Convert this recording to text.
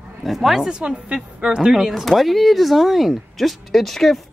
Why is this one 50 or 30 and this one? Why do you need a design? Just get.